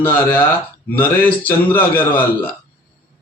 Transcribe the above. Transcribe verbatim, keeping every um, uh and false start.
आणणाऱ्या नरेश चंद्र अगरवालला.